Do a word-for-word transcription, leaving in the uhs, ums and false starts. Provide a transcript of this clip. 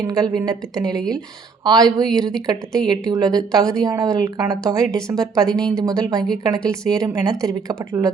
பெண்கள் விண்ணப்பித்த நிலையில் ஆய்வு இறுதிக்கட்டத்தை எட்டியுள்ளது. தகுதியானவர்களுக்கான தொகை டிசம்பர் பதினைந்து முதல் வங்கிக் கணக்கில் சேரும் என தெரிவிக்கப்பட்டுள்ளது.